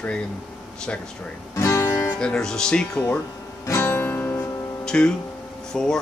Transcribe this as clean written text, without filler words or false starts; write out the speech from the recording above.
String and second string. Then there's a C chord, 2, 4,